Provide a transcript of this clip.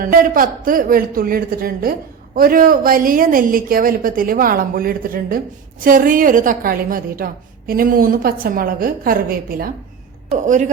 ഒരു 10 വെളുത്തുള്ളി എടുത്തിട്ടുണ്ട്. ഒരു വലിയ നെല്ലിക്ക വലിപ്പത്തിൽ വാളംപുള്ളി എടുത്തിട്ടുണ്ട്. ചെറിയൊരു തക്കാളി മതി കേട്ടോ. പിന്നെ 3 പച്ചമുളക്, കറിവേപ്പില, ഒരു